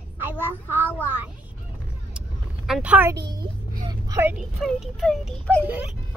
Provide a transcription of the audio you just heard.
I love hot wash. And party. Party, party, party, party.